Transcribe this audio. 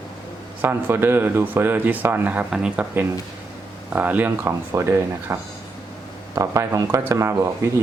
ซ่อนโฟลเดอร์ดูโฟลเดอร์ที่ซ่อนนะครับ อันนี้ก็เป็น เรื่องของโฟลเดอร์นะครับ ต่อไปผมก็จะมาบอกวิธี